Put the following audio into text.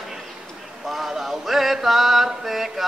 Badaude tarteka.